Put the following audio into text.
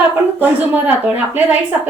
आपण कन्झ्युमर राहतो आणि आपले राईट्स.